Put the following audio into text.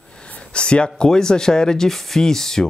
Se a coisa já era difícil.